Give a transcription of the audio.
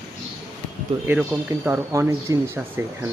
তো এরকম কিন্তু আরও অনেক জিনিস আছে এখানে।